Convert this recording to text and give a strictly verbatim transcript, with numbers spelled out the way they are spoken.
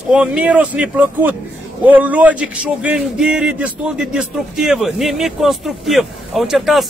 Un miros neplăcut, o logică și o gândire destul de destructivă, nimic constructiv. Au încercat.